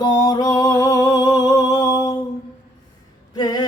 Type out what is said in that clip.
করো।